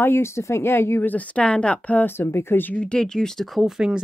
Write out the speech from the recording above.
I used to think, yeah, you was a stand-up person because you did used to call things